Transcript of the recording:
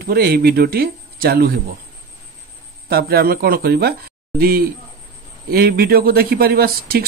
ପରେ ଏହି ଭିଡ଼ିଓଟି ଚାଲୁ ହେବ। ତାପରେ ଆମେ କ'ଣ କରିବା? ଯଦି ଏହି ଭିଡ଼ିଓକୁ ଦେଖିପାରିବା ଠିକ୍।